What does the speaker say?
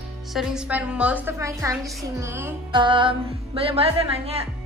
Sering spend most of my time di sini. Banyak banget yang nanya.